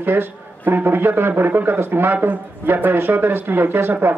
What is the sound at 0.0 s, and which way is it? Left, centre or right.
Speech, right.